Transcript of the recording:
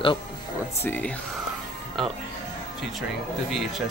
Oh, let's see. Oh, featuring the VHS.